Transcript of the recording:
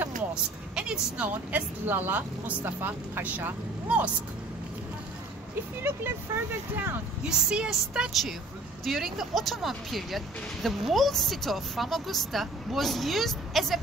A mosque, and it's known as Lala Mustafa Pasha Mosque. If you look a little further down, you see a statue. During the Ottoman period, the walled city of Famagusta was used as a